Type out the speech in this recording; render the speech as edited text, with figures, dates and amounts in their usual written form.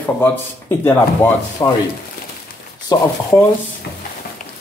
Forgot that I bought, sorry. So of course,